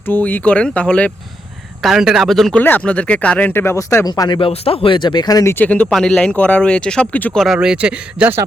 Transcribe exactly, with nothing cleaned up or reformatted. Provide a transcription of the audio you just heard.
একটু ই করেন, তাহলে কারেন্টের আবেদন করলে আপনাদেরকে কারেন্টের ব্যবস্থা এবং পানির ব্যবস্থা হয়ে যাবে। এখানে নিচে কিন্তু পানির লাইন করা রয়েছে, সব কিছু করা রয়েছে। জাস্ট।